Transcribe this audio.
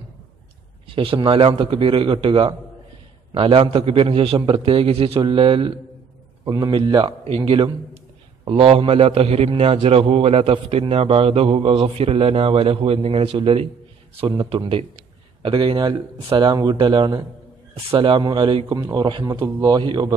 ശേഷം നാലാം തക്ബീർ കെട്ടുക. നാലാം തക്ബീറിന് ശേഷം പ്രത്യേകിച്ച് ചൊല്ലൽ ഒന്നുമില്ല. എങ്കിലും അല്ലാഹുമ്മ ലാ തഹ്രിംനാ അജ്റഹു വലാ തഫ്തിന്നാ ബഅദഹു വഗ്ഫിർ ലനാ വലഹു എന്നിങ്ങനെ ചൊല്ലൽ സുന്നത്തുണ്ട്. അത് കഴിഞ്ഞാൽ സലാം വീട്ടലാണ്. അസ്സലാമു അലൈക്കും വറഹ്മത്തുള്ളാഹി.